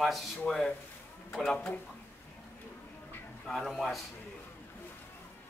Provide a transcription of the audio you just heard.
Mwahsi soh kohla pwuhk. Nahno mwahsi.